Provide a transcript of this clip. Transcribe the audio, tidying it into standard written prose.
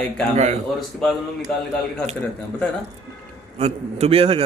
Camel, और उसके बाद हम लोग निकाल निकाल के खाते रहते हैं, पता है ना? तू भी ऐसा कर।